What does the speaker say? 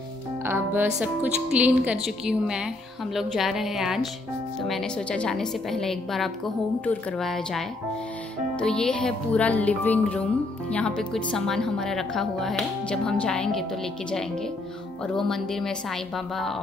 अब सब कुछ क्लीन कर चुकी हूँ मैं। हम लोग जा रहे हैं आज, तो मैंने सोचा जाने से पहले एक बार आपको होम टूर करवाया जाए। तो ये है पूरा लिविंग रूम। यहाँ पे कुछ सामान हमारा रखा हुआ है, जब हम जाएंगे तो लेके जाएंगे। और वो मंदिर में साईं बाबा।